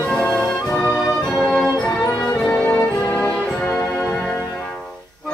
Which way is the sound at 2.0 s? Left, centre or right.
Left.